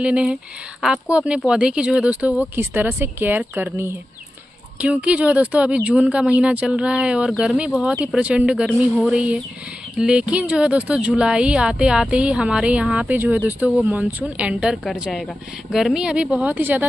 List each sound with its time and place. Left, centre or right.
0.0 s speech: centre
4.7 s speech: centre